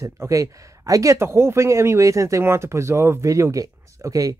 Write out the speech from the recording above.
Okay, I get the whole thing of emulation is they want to preserve video games, okay?